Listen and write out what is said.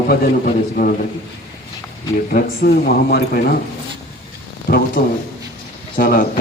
ఉపాధ్యాయులు, ఉపాధ్యాయులందరికీ ఈ డ్రగ్స్ మహమ్మారి పైన ప్రభుత్వం చాలా.